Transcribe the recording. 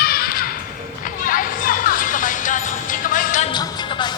던질까 말까 던질까 말까 던질까 말까.